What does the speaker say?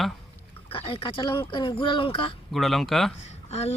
কাঁচা লঙ্কা, গুঁড়া লঙ্কা, গুঁড়া লঙ্কা। আর।